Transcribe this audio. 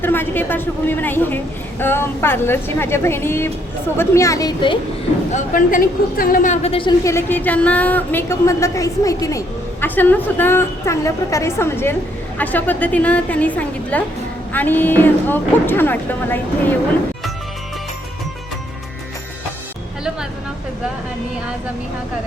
तर माझी काही पार्श्वभूमी नाही आहे पार्लरची. माझ्या बहिणीसोबत मी आले इथे, पण त्यांनी खूप चांगलं मार्गदर्शन केलं की ज्यांना मेकअपमधलं काहीच माहिती नाही अशांनासुद्धा चांगल्या प्रकारे समजेल अशा पद्धतीनं त्यांनी सांगितलं आणि खूप छान वाटलं मला इथे येऊन. हॅलो, माझं नाव फिजा आणि आज आम्ही हा कार्यक्रम.